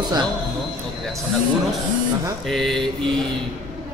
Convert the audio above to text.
No, no creas, son algunos. Ajá. Y